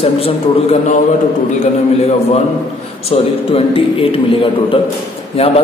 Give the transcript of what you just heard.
Same to same total करना होगा तो टोटल करने में मिलेगा 28 मिलेगा टोटल। यहाँ बात।